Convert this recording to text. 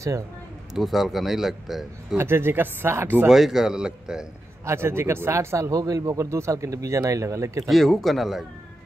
2 साल का नहीं लगता है। अच्छा, जेकर 60 दुबई का लगता है। अच्छा, जेकर 60 साल हो गइल बा, ओकर 2 साल के वीजा नहीं लगल, एक साल। केहू का ना लागी।